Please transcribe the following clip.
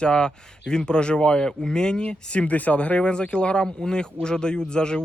Він проживає у Мені, 70 гривень за кілограм у них уже дають за живу.